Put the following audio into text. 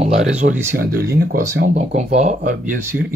La résolution de l'inéquation, donc on va bien sûr.